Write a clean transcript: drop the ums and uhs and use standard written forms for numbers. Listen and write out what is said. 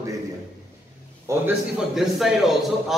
दे दिया। Obviously for this side also.